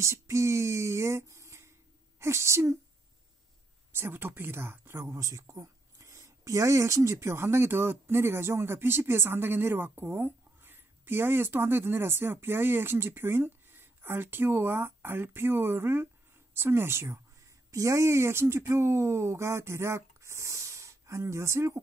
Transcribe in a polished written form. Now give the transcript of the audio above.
BCP의 핵심 세부 토픽이다 라고 볼 수 있고, BI의 핵심 지표 한 단계 더 내려가죠. 그러니까 BCP에서 한 단계 내려왔고 BI에서 또 한 단계 더 내려왔어요. BI의 핵심 지표인 RTO와 RPO를 설명하시오. BI의 핵심 지표가 대략 한 6, 7.